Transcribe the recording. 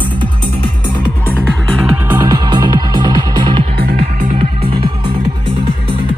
(no speech)